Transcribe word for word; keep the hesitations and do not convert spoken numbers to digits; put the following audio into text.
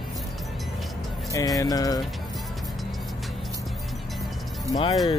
And uh, Meijer.